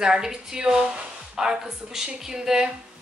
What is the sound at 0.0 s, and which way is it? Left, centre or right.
Speech, centre.